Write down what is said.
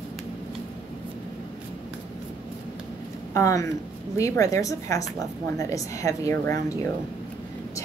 Libra, there's a past loved one that is heavy around you.